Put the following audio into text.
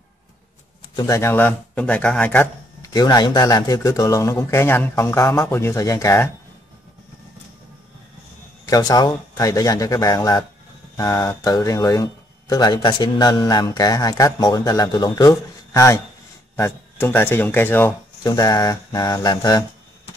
Chúng ta nhân lên, chúng ta có hai cách. Kiểu này chúng ta làm theo kiểu tự luận nó cũng khá nhanh, không có mất bao nhiêu thời gian cả. Câu 6 thầy để dành cho các bạn là tự rèn luyện, tức là chúng ta sẽ nên làm cả hai cách. Một, chúng ta làm tự luận trước, hai là chúng ta sử dụng Casio chúng ta làm thêm.